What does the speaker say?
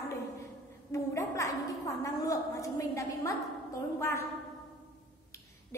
Để bù đắp lại những cái khoản năng lượng mà chúng mình đã bị mất tối hôm qua.